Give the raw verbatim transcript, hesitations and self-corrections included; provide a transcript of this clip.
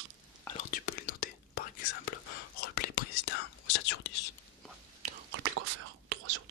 Alors tu peux les noter. Par exemple, roleplay président sept sur dix. Ouais. Roleplay coiffeur trois sur dix.